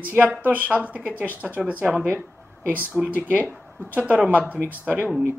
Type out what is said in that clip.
76 সাল থেকে চেষ্টা চলেছে আমাদের এই স্কুলটিকে উচ্চতর মাধ্যমিক স্তরে উন্নীত।